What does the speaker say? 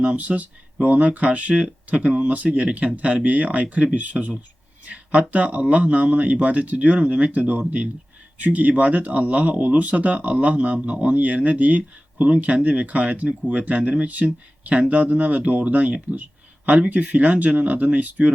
Anlamsız ve ona karşı takınılması gereken terbiyeye aykırı bir söz olur. Hatta Allah namına ibadet ediyorum demek de doğru değildir. Çünkü ibadet Allah'a olursa da Allah namına, onun yerine değil, kulun kendi vekaletini kuvvetlendirmek için kendi adına ve doğrudan yapılır. Halbuki filancanın adını istiyorum.